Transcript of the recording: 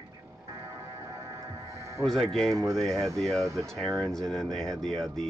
What was that game where they had the Terrans and then they had the